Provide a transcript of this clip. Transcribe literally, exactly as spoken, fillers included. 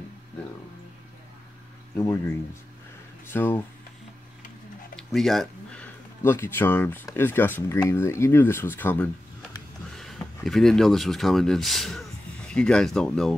No. No more greens. So, we got Lucky Charms. It's got some green in it. You knew this was coming. If you didn't know this was coming, then you guys don't know.